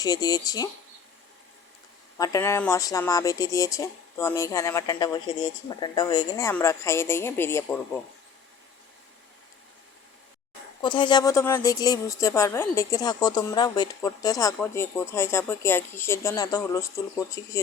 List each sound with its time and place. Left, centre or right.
0.0 s speech: centre
2.1 s speech: centre
10.8 s speech: centre